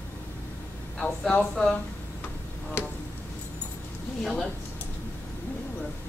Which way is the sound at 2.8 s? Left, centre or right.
Left.